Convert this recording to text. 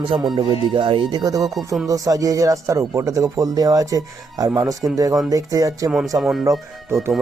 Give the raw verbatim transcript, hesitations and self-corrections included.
মনসা মণ্ডপের দিকে। আর এই দেখো দেখো খুব সুন্দর সাজিয়েছে রাস্তার উপরটা, দেখো ফুল দেওয়া আছে। আর মানুষ কিন্তু এখন দেখতে যাচ্ছে মনসা মণ্ডপ। তো তোমরা।